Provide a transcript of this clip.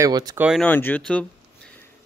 Hey, what's going on, YouTube?